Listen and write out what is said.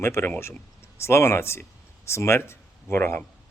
Ми переможемо. Слава нації! Смерть ворогам!